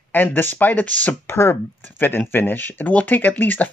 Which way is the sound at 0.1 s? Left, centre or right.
Left.